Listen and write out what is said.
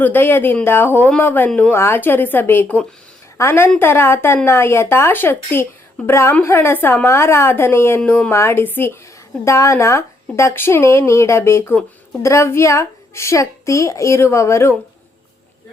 ಹೃದಯದಿಂದ ಹೋಮವನ್ನು ಆಚರಿಸಬೇಕು. ಅನಂತರ ತನ್ನ ಯಥಾಶಕ್ತಿ ಬ್ರಾಹ್ಮಣ ಸಮಾರಾಧನೆಯನ್ನು ಮಾಡಿಸಿ ದಾನ ದಕ್ಷಿಣೆ ನೀಡಬೇಕು. ದ್ರವ್ಯ ಶಕ್ತಿ ಇರುವವರು.